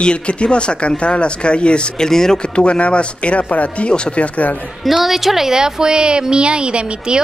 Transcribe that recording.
Y el que te ibas a cantar a las calles, ¿el dinero que tú ganabas era para ti o se lo tenías que dar a alguien? No, de hecho la idea fue mía y de mi tío.